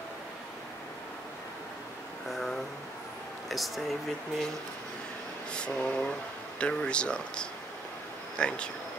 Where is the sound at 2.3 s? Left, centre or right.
Centre.